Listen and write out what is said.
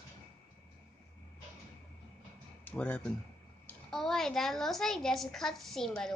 What happened? Oh wait, that looks like there's a cutscene by the